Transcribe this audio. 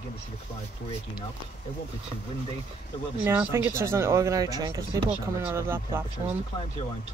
Begin to see the cloud breaking up. It won't be too windy. There will be some Yeah, I think it's just an ordinary train because people are coming out of that platform.